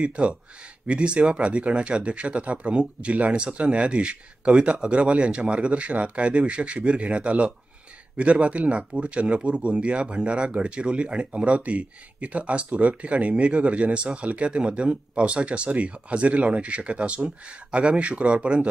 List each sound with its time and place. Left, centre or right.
0.0 s speech: centre